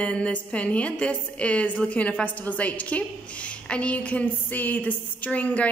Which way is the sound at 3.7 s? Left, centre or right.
Centre.